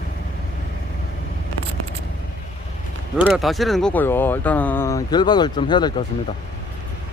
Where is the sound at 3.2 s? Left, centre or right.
Centre.